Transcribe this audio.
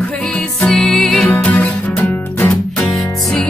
Crazy.